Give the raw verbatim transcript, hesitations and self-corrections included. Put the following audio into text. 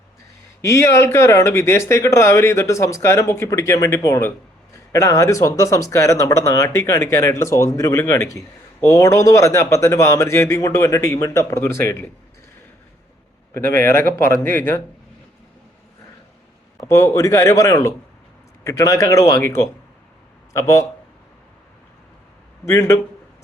ഈ ആൾക്കാരാണ് വിദേശത്തേക്ക് ട്രാവൽ ചെയ്തിട്ട് സംസ്കാരം പൊക്കി പിടിക്കാൻ വേണ്ടി പോണത്. എടാ, ആദ്യം സ്വന്തം സംസ്കാരം നമ്മുടെ നാട്ടിൽ കാണിക്കാനായിട്ടുള്ള സ്വാതന്ത്ര്യമെങ്കിലും കാണിക്കുക. ഓണമെന്ന് പറഞ്ഞാൽ അപ്പം തന്നെ വാമന ജയന്തിയും കൊണ്ട് വന്ന ടീമുണ്ട് അപ്പുറത്തൊരു സൈഡിൽ. പിന്നെ വേറെയൊക്കെ പറഞ്ഞു കഴിഞ്ഞാൽ അപ്പോൾ ഒരു കാര്യം പറയാനുള്ളൂ, കിട്ടണൊക്കെ അങ്ങോട്ട് വാങ്ങിക്കോ. അപ്പോൾ വീണ്ടും.